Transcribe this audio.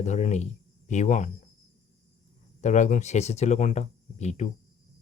ধরে নিই V1, তারপর একদম শেষে ছিল কোনটা? V2।